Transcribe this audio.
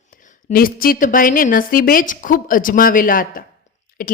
નિશ્ચિતભાઈને નસીબે જ ખૂબ અજમાવેલા હતા.